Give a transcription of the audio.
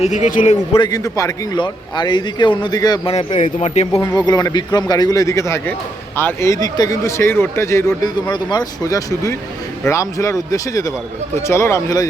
এইদিকে চলে উপরে কিন্তু পার্কিং লট, আর এইদিকে অন্যদিকে মানে তোমার টেম্পো ফেম্পোগুলো মানে বিক্রম গাড়িগুলো এদিকে থাকে। আর এই দিকটা কিন্তু সেই রোডটা, যেই রোডটা তোমরা তোমার সোজা শুধুই রামঝুলার উদ্দেশ্যে যেতে পারবে। তো চলো রামঝুলায়।